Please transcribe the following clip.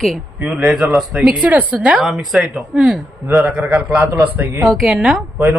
Pure లేజర్లు వస్తాయి. Mixed వస్తుందా? Mix item. ఇందులో రకరకాల క్లాతులు వస్తాయి. ఓకే అన్న. పోయిన.